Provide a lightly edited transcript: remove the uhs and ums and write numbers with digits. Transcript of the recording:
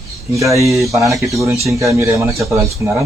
ఇంకా ఈ banana kit గురించి ఇంకా మీరు ఏమైనా చెప్పదలుచుకున్నారా?